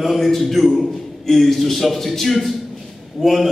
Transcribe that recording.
Now need to do is to substitute one.